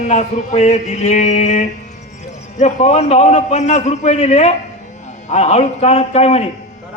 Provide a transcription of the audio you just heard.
50 रुपये दिले. हे पवन भाऊन 50 रुपये दिले आणि हळूच कानात काय म्हणे?